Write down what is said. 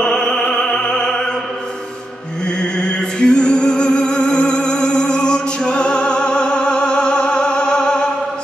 If you just